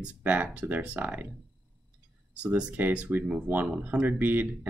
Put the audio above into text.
Back to their side. So this case, we'd move one 100 bead.